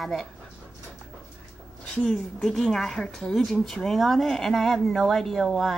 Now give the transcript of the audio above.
Rabbit. She's digging at her cage and chewing on it, and I have no idea why.